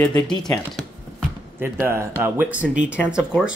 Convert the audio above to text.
Did the detent. Did the wicks and detents, of course.